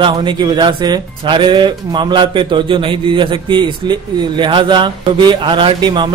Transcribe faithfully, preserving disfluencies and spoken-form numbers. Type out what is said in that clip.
होने की वजह से सारे मामला पे तवज्जो नहीं दी जा सकती, इसलिए लिहाजा जो भी R R T मामला।